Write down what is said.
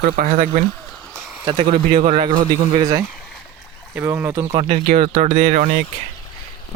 করে পাশে থাকবেন, যাতে করে ভিডিও করার আগ্রহ দ্বিগুণ বেড়ে যায় এবং নতুন কন্টেন্ট ক্রিয়েটরদের অনেক।